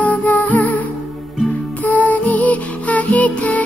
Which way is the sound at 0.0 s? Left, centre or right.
Left.